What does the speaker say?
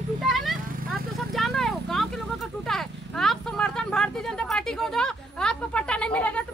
टूटा है ना, आप तो सब जान रहे हो, गांव के लोगों का टूटा है। आप समर्थन भारतीय जनता पार्टी को दो, आपको पट्टा नहीं मिलेगा तो।